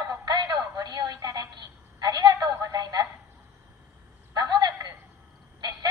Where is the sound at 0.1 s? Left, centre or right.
Right.